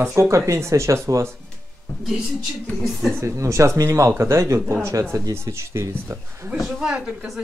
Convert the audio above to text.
А сколько пенсия сейчас у вас? 10 400. 10, ну, сейчас минималка, да, идет, получается, 10 400. Выживаю только за